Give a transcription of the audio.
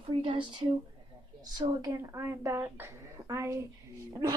For you guys too. So again, I am back. I am not.